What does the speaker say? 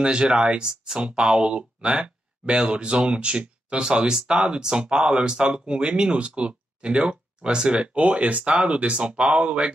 Minas Gerais, São Paulo, né? Belo Horizonte. Então, eu falo, o estado de São Paulo é um estado com E minúsculo, entendeu? Vai escrever, o estado de São Paulo é.